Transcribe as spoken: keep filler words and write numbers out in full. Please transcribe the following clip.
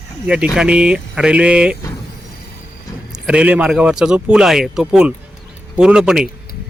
या ठिकाणी railway railway मार्गावरचा जो पूल आहे तो पूल पूर्णपणे.